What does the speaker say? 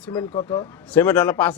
Cement কত? Cement হলো 5।